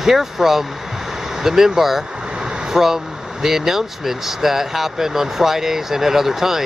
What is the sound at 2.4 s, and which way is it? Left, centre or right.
Vehicle, right.